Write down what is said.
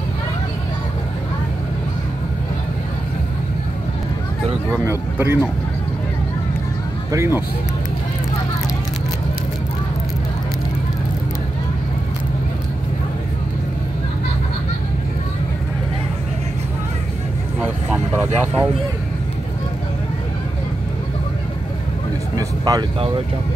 Тръгваме от Прино. Принос. Аз съм брадясал. Не сме спали тази вечер.